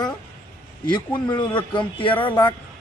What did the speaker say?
एकूण मिळून रक्कम 13 लाख.